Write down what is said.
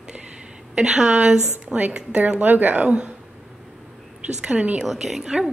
It has like their logo, which is kind of neat looking. I